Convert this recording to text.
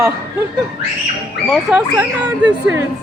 Masal sen neredesin?